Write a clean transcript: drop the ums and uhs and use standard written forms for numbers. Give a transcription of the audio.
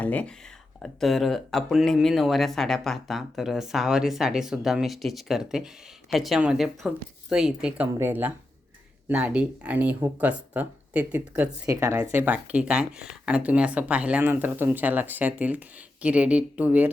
आले. तर आपण नेहमी नऊवाऱ्या साड्या पाहता, तर सहावारी साडीसुद्धा मी स्टिच करते. ह्याच्यामध्ये फक्त इथे कमरेला नाडी आणि हुक असतं, ते तितकंच हे करायचं आहे, बाकी काय. आणि तुम्ही असं पाहिल्यानंतर तुमच्या लक्षात येईल की ready to wear.